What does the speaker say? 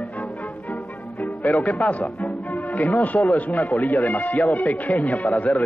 Pero ¿qué pasa? Que no solo es una colilla demasiado pequeña para ser